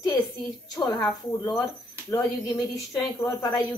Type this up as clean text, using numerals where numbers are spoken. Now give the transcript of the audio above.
Tasty cholha food, Lord. Lord, you give me the strength, Lord Father, you